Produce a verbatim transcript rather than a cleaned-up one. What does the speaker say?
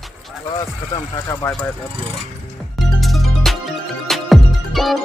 बस खत्म, tata bye bye love you.